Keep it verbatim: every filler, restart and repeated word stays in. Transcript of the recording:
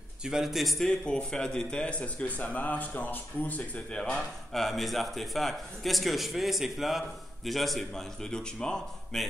Tu vas le tester pour faire des tests, est-ce que ça marche quand je pousse, et cetera, euh, mes artefacts. Qu'est-ce que je fais? C'est que là, déjà, c'est, ben, je le documente, mais